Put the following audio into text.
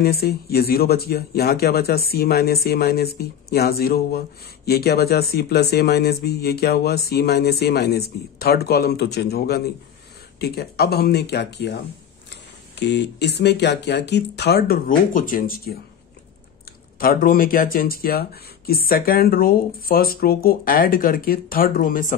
Minus ए, ये zero बच गया। यहाँ क्या बचा? C minus A minus B, यहाँ जीरो हुआ। ये क्या बचा? C plus A minus B, ये क्या हुआ? C minus A minus B। Third column तो चेंज होगा नहीं, ठीक है। अब हमने क्या किया कि इसमें क्या किया कि थर्ड रो को चेंज किया। थर्ड रो में क्या चेंज किया कि second row first row को ऐड करके थर्ड रो में।